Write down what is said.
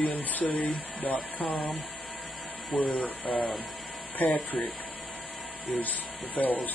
WNC.com, where Patrick is the fellow's